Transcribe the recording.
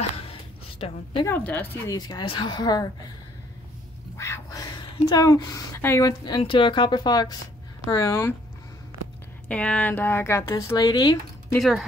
Stone. Look how dusty these guys are. Wow. So I went into a Copperfox room and I got this lady. These are